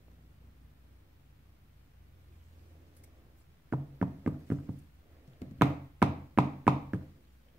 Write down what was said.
(no speech)